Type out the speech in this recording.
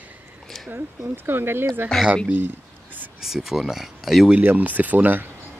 Unataka uangalie za Habi. Habi Sifuna. Are you William Sifuna?